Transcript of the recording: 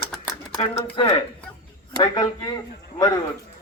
ఇక్కడి నుంచే సైకిల్ కి మరియు.